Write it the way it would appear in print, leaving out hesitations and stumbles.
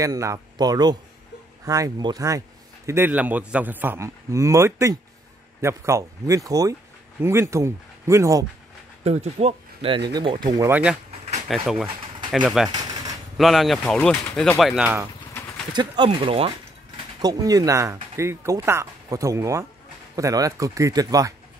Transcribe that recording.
Là Pro 212. Thì đây là một dòng sản phẩm mới tinh, nhập khẩu nguyên khối, nguyên thùng, nguyên hộp từ Trung Quốc. Đây là những cái bộ thùng của bác nhá. Đây thùng này em nhập về, loa là nhập khẩu luôn. Nên do vậy là cái chất âm của nó cũng như là cái cấu tạo của thùng nó có thể nói là cực kỳ tuyệt vời.